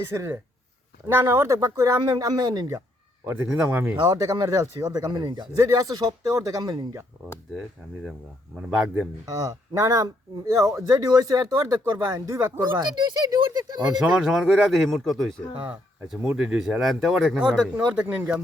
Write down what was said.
শরীরে না না, অর্ধেক ভাগ করে আমি আমি নিন গা। অর্ধেক নিতাম আমি। হ্যাঁ, অর্ধেক আমি দেলছি, অর্ধেক আমি নিন গা। যেটি আছে সবতে অর্ধেক আমি নিন গা। অর্ধেক আমি দিলাম গা, মানে বাঘ দেম। হ্যাঁ, না না, যেটি হয়েছে আর তো অর্ধেক করবান, দুই ভাগ করবান। অন সমান সমান কইরা দেখি মুট কত হইছে। হ্যাঁ। আচ্ছা, মুট রেডি হইছে, আর আনতে অর্ধেক নিলাম। অর্ধেক অর্ধেক নিন গা।